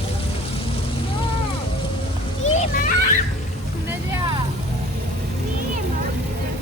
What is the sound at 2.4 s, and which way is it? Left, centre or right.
Children playing, left.